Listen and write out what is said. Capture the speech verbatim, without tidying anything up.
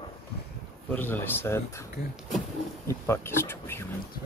Вързали се, ето. И пак я счупихме.